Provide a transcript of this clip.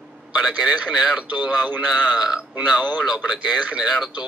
Para querer generar toda una ola o para querer generar todo.